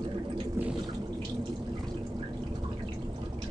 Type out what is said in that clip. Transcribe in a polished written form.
(no speech)